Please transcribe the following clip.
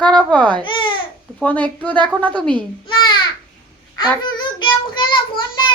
খারাপ হয়? ফোন একটু দেখো না তুমি? না, আমি শুধু গেম খেলে ফোন।